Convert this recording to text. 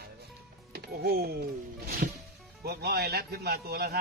โอ้โห พวกล้อไอแรดขึ้นมาตัวละ